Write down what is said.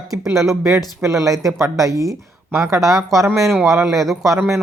పిల్లలు, బేడ్స్ పిల్లలు అయితే పడ్డాయి. మాకడ కొరమేను వల లేదు. కొరమేను.